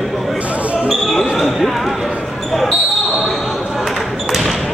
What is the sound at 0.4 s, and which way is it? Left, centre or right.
Basketball bounce, right.